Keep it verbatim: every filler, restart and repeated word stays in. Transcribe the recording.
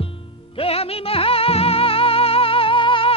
Que a mí me.